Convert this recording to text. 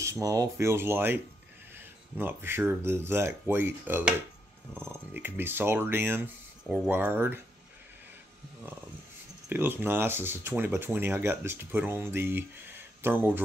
Small, feels light. I'm not for sure of the exact weight of it. It can be soldered in or wired. Feels nice. It's a 20 by 20. I got this to put on the thermal.